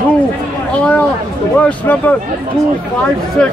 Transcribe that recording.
2, ayah, verse number 256.